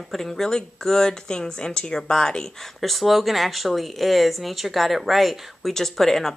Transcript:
Putting really good things into your body. Their slogan actually is, nature got it right, we just put it in a